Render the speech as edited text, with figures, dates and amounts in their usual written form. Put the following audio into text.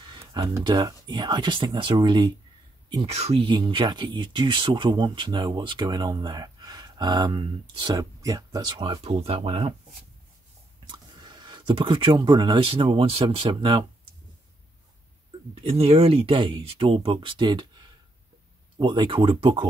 And yeah, I just think that's a really intriguing jacket. You do sort of want to know what's going on there. So yeah, that's why I pulled that one out. The Book of John Brunner. Now this is number 177. Now, in the early days, Door Books did what they called a book